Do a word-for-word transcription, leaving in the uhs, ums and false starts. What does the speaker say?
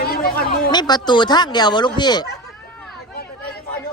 มีประตูทางเดียวบ่ลูกพี่